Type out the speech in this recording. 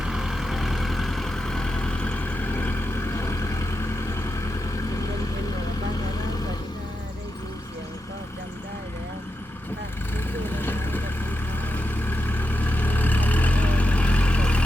คุณวันเพ็ญบอกว่าป้าไทยบ้านสวัสดีค่ะได้ยินเสียงก็จำได้แล้วค่ะสู้ๆนะคะขอบคุณค่ะ คุณคำละออนะคะขอบ